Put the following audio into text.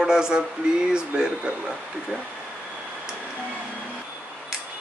सा please bear करना, ठीक है।